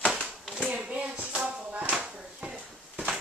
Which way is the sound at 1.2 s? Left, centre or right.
Centre.